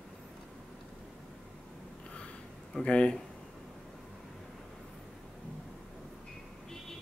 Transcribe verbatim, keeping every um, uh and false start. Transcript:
Okay.